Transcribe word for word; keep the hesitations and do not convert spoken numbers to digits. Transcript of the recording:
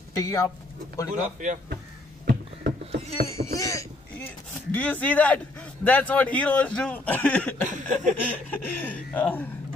Taking up. Pull up, yeah. Yeah, yeah, yeah. Do you see that? That's what heroes do.